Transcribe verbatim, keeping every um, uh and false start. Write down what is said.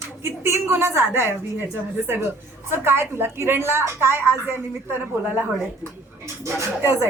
की तीन गुणा जादा आहे अभि ह्याच्यामध्ये सगळं. सो काय तुला किरणला काय आज या निमित्तानं बोलायला आवडेल त्यासाठी?